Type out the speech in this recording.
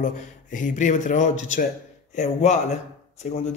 I previti oggi, cioè, è uguale? Secondo